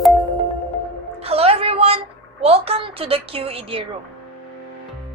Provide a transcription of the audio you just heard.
Hello everyone! Welcome to the QED Room.